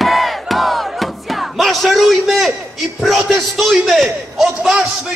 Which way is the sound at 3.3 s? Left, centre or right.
Centre.